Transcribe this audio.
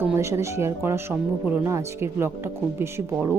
তোমাদের সাথে শেয়ার করা সম্ভব হলো না। আজকের ব্লগটা খুব বেশি বড়।